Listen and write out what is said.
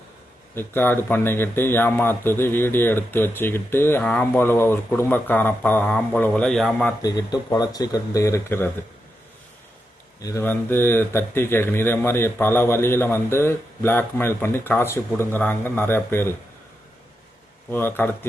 Record பண்ணிக்கிட்டு ஏமாத்துது, video எடுத்து வச்சுக்கிட்டு ஆம்பளை ஒரு குடும்பக்காரன் ஆம்பளை ஏமாற்றிக்கிட்டு பொழைச்சிக்கிட்டு இருக்கிறது. இது வந்து தட்டி கேட்கணும். இதே மாதிரி பல வழியில் வந்து பிளாக்மெயில் பண்ணி காசு பிடுங்குறாங்க நிறையா பேர். கடத்தி.